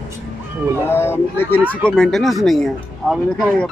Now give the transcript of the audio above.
लेकिन इसकी कोई मेंटेनेंस नहीं है। आप देखें।